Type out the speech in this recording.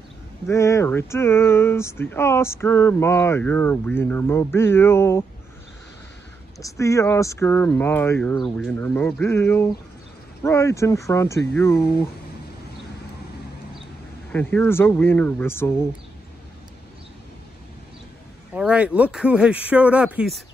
There it is, the Oscar Mayer Wienermobile. It's the Oscar Mayer Wienermobile, right in front of you. And here's a wiener whistle. All right, look who has showed up. He's